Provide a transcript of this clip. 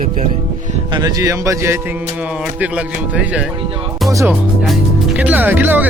અત્યારે અને હજી અંબાજી I think અડધી કલાક જેવું થઈ જાય. છો કેટલા કેટલા વાગે?